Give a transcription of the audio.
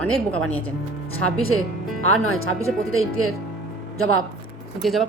অনেক বোকা বানিয়েছেন। 26-এ আর নয়, 26-এ প্রতিটা ইটের জবাব।